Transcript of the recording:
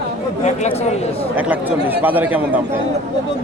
1,40,000। 1,40,000। বাজারে কেমন দাম দেয়?